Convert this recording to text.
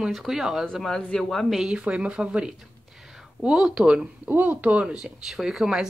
Muito curiosa, mas eu amei e foi meu favorito. O outono. O outono, gente, foi o que eu mais